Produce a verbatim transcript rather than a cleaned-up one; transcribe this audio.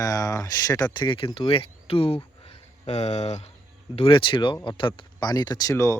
সেটার থেকে কিন্তু একটু দূরে ছিল, অর্থাৎ পানিটা ছিল।